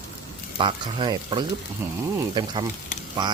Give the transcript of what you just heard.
ตักเข้าให้ปรึ๊บเต็มคำไป